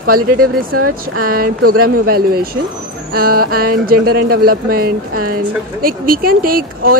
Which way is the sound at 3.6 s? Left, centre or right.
Right.